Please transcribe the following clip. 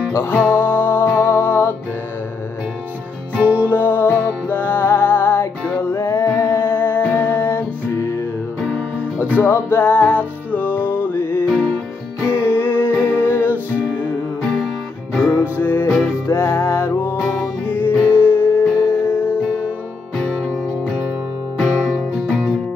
A heart that's full up like a landfill, a job that slowly kills you, bruises that won't heal.